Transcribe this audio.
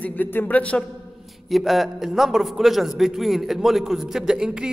لل temperature، يبقى ال number of collisions between ال molecules بتبدا increase.